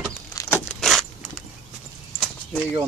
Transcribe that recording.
There you go.